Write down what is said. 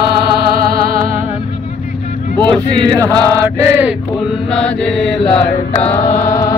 বসিরহাটে খুলনা জেলার টান।